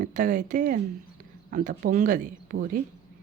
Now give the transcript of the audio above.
మెత్తగా అయితే అంత పొంగది పూరి.